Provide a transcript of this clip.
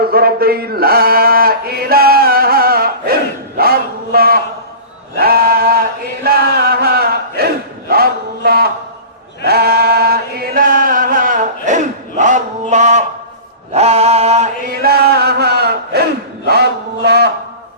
জবাব দেই, লা ইলাহা ইল্লাল্লাহ, লা ইলাহা ইল্লাল্লাহ, লা ইলাহা ইল্লাল্লাহ, লা ইলাহা ইল্লাল্লাহ।